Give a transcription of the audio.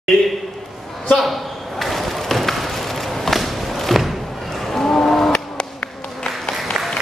三。